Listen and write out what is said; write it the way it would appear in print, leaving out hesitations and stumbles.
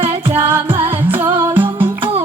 ചാമച്ചോളും.